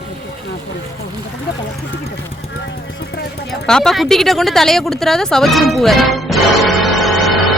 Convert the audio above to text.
பாப்பா குட்டிக்கிட்ட கொண்டு தலையை கொடுத்துறாத, சவச்சிரும் பூவை.